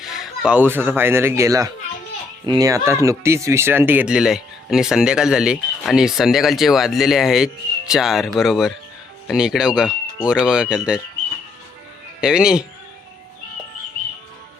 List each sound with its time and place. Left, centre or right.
0.0 s speech: centre
12.2 s speech: centre